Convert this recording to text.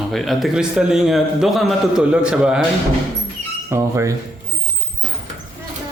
Okay. Ate Crystal, ingat. Doon ka matutulog sa bahay? Okay.